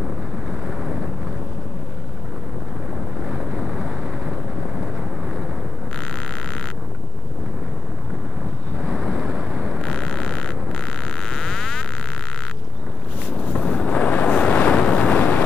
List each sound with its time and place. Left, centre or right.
3.3 s boat: centre
8.8 s vehicle: centre
9.8 s a sound: centre
13.7 s waves: centre
15.1 s vehicle: left